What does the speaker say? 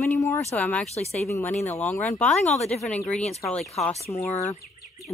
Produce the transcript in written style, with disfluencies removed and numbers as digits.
Anymore, so I'm actually saving money in the long run. Buying all the different ingredients probably costs more in